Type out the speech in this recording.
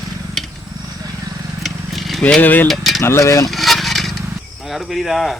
வேகவே இல்லை, நல்லா வேகணும். அடுப்பு எரியுதா?